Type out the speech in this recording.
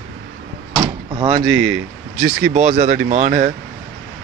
हाँ जी, जिसकी बहुत ज़्यादा डिमांड है।